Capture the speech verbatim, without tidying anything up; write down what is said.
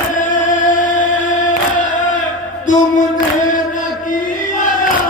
तुमने न किया।